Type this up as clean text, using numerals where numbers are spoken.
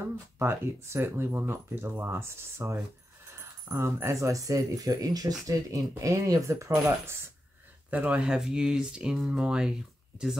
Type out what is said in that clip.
But it certainly will not be the last. So, as I said, if you're interested in any of the products that I have used in my design